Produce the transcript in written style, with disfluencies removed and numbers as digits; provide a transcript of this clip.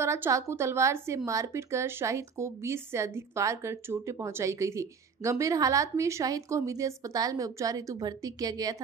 द्वारा चाकू तलवार से मारपीट कर शाहिद को 20 से अधिक वार कर चोटें पहुंचाई गई थी। गंभीर हालात में शाहिद को हमीदिया अस्पताल में उपचार हेतु भर्ती किया गया था।